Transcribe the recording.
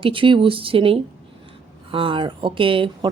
কিছুই বুঝছে নেই। আর ওকে।